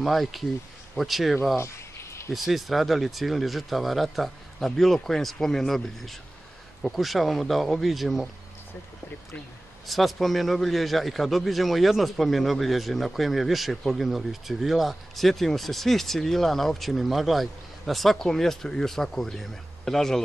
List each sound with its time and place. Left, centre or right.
0.0 s a man's voice: centre
1.6 s a sound: left
2.3 s a man's voice: centre
9.8 s a man's voice: centre